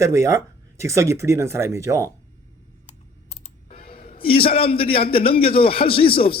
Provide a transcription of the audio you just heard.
직성이 풀리는 사람이죠. 이 사람들이 한테 넘겨줘도 할 수 있어 없어?